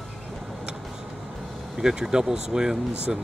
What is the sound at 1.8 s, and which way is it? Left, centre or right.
Speech, centre.